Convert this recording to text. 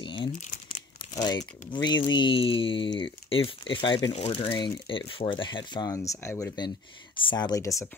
Like, really, if I'd been ordering it for the headphones, I would have been sadly disappointed.